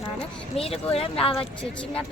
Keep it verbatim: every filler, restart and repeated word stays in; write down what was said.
మీరు కూడా రావచ్చు. చిన్న.